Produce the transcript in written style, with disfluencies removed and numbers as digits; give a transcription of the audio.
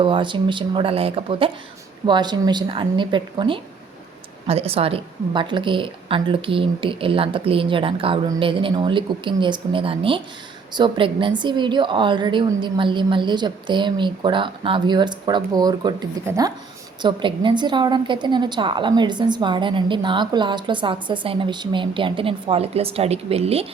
Washing machine కూడా లేకపోతే washing machine అన్నీ పెట్టుకొని, అదే సారీ, బట్టలకి అంట్లకి ఇంటి ఇల్లంతా క్లీన్ చేయడానికి ఆవిడ ఉండేది. నేను ఓన్లీ కుకింగ్ చేసుకునేదాన్ని. So pregnancy video already ఉంది, మళ్ళీ మళ్ళీ చెప్తే మీకు కూడా నా వ్యూవర్స్ కూడా బోర్ కొట్టిద్ది కదా. సో ప్రెగ్నెన్సీ రావడానికైతే నేను చాలా మెడిసిన్స్ వాడానండి. నాకు లాస్ట్లో సక్సెస్ అయిన విషయం ఏంటి అంటే, నేను ఫాలిక్యులర్ స్టడీకి వెళ్ళి.